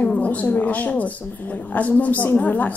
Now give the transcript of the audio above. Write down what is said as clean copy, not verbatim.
Also reassured, as Mum seemed relaxed.